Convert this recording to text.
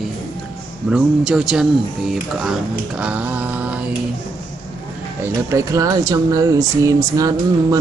មនុស្សចូលចិនភាពក្អាំងក្អាយឥឡូវប្រែក្លាយចង់នៅស្ងៀមស្ងាត់។